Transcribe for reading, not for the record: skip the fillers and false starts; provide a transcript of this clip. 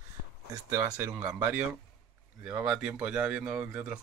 Este va a ser un gambario. Llevaba tiempo ya viendo de otros.